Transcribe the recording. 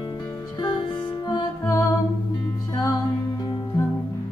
Shasvatam Shantam.